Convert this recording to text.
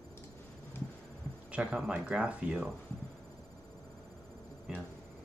Check out my Grafio. Yeah.